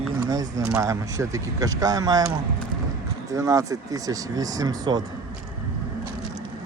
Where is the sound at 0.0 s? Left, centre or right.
Centre.